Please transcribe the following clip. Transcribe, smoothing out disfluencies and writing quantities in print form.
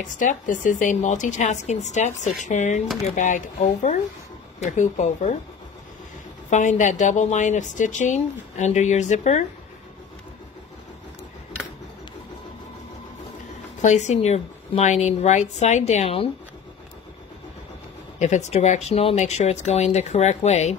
Next step, this is a multitasking step, so turn your bag over, your hoop over. Find that double line of stitching under your zipper. Placing your lining right side down. If it's directional, make sure it's going the correct way.